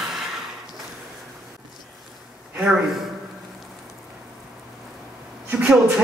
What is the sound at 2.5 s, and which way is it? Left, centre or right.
Speech, centre.